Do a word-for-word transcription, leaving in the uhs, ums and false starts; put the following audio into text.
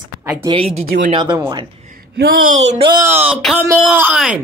I dare you to do another one. No, no, come on!